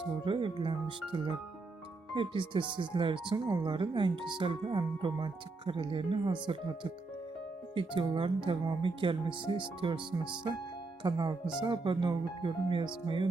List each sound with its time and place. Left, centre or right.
0.3 s speech: right
2.1 s speech: centre
7.8 s speech: centre